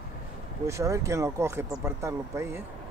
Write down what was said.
Pues a ver quién lo coge para apartarlo para ahí, ¿eh?